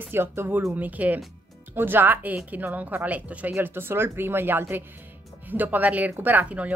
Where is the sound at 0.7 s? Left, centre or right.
Right.